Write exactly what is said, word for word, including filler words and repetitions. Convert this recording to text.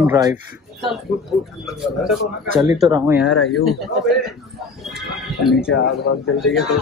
Drive चल ही तो रहा हूँ यार आयु। नीचे आग वाग जल रही है तो।